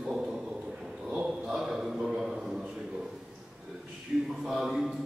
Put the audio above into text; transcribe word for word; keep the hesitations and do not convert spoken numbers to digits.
Po to, po to, po to, tak, aby Boga Pana naszego czcił, chwalił.